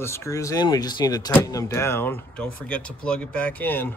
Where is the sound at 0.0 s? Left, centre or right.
Centre.